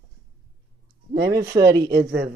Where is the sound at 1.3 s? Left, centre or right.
Centre.